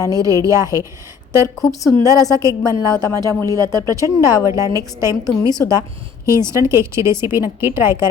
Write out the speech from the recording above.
आणि रेडी आहे. तर खूप सुंदर असा केक बनला होता, माझ्या मुलीला तर प्रचंड आवडला. नेक्स्ट टाईम तुम्हीसुद्धा ही इन्स्टंट केकची रेसिपी नक्की ट्राय करा.